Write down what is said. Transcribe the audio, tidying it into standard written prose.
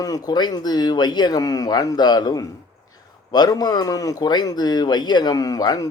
குறைந்து வையகம் வாழ்ந்தாலும், வருமானம் குறைந்து வையகம்.